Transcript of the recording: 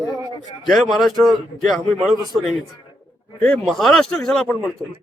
जय महाराष्ट्र जे आम्ही म्हणत असतो नेहमीच, हे महाराष्ट्र कशाला आपण म्हणतो?